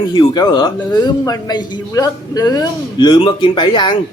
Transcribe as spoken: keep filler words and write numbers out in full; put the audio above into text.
หิวแก้วเหรอ ลืมมันไม่หิวแล้วลืม ลืมมากินไปยัง